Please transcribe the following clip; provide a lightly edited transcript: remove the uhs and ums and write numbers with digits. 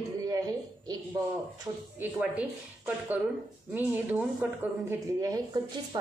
घेतलेली आहे एक वाटी कट करून, मी हे धुवून कट करून घेतलेली आहे कच्चीच.